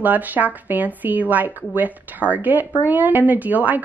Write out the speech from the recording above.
LoveShackFancy like with Target brand, and the deal I